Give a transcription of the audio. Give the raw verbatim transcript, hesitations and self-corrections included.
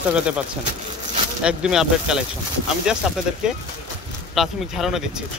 টাকাতে পাচ্ছেন, একদমই আপডেট কালেকশন। আমি জাস্ট আপনাদেরকে প্রাথমিক ধারণা দিচ্ছি।